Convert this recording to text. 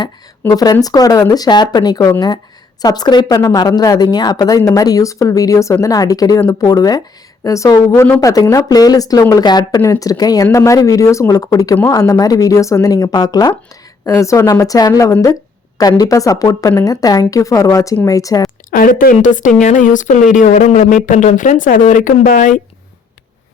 உங்கள் ஃப்ரெண்ட்ஸ் கூட வந்து ஷேர் பண்ணிக்கோங்க. சப்ஸ்கிரைப் பண்ண மறந்துடாதீங்க. அப்போ தான் இந்த மாதிரி யூஸ்ஃபுல் வீடியோஸ் வந்து நான் அடிக்கடி வந்து போடுவேன். ஸோ ஒவ்வொன்றும் பார்த்தீங்கன்னா ப்ளேலிஸ்ட்டில் உங்களுக்கு ஆட் பண்ணி வச்சுருக்கேன். எந்த மாதிரி வீடியோஸ் உங்களுக்கு பிடிக்குமோ அந்த மாதிரி வீடியோஸ் வந்து நீங்கள் பார்க்கலாம். ஸோ நம்ம சேனலை வந்து கண்டிப்பாக சப்போர்ட் பண்ணுங்கள். Thank you for வாட்சிங் my channel. அடுத்த இன்ட்ரெஸ்டிங்கான யூஸ்ஃபுல் வீடியோவோட உங்களை மீட் பண்ணுறேன் ஃப்ரெண்ட்ஸ். அது வரைக்கும் பாய்.